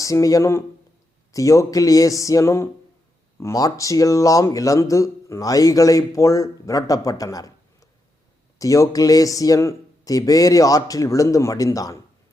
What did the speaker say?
மாக்சிமியனும் தியோக்கிலியேசியனும் மாட்சியெல்லாம் இழந்து நாய்களைப் போல் விரட்டப்பட்டனர். தியோக்கிலேசியன் திபேரி ஆற்றில் விழுந்து மடிந்தான்.